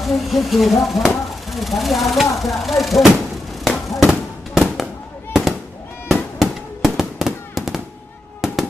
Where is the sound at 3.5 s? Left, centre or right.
Centre.